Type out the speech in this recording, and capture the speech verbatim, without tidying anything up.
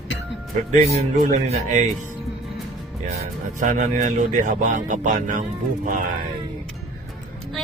Birthday ng Lula ni na Ace. Yan. At sana ni na Lodi habaan ka pa ng buhay.